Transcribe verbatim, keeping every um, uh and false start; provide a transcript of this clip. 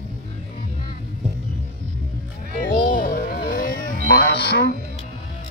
Masuk.